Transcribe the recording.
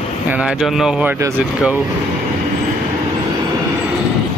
And I don't know where does it go.